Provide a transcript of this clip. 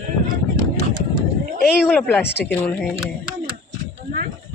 এইগুলো প্লাস্টিকের মনে হয় যে।